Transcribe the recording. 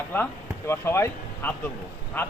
রাখলাম। এবার সবাই হাত ধরবো, হাত।